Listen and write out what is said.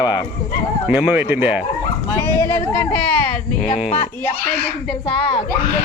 మీ అమ్మ పెట్టిందే. చేయలేదు కంటే నీ అప్ప, ఈ అప్ప ఏం చేసింది తెలుసా?